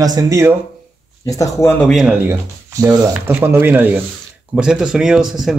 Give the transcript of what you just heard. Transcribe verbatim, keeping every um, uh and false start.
Ascendido, está jugando bien la liga, de verdad, está jugando bien la liga. Comerciantes Unidos es el